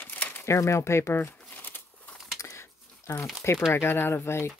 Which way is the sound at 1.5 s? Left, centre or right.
Left.